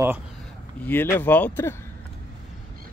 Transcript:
Ó, e ele é Valtra.